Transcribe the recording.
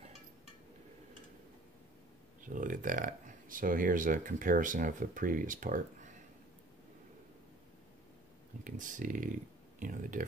So look at that. So here's a comparison of the previous part. You can see, the difference.